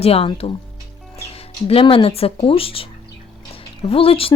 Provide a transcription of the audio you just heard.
Адіантум. Для мене це кущ. Вуличний.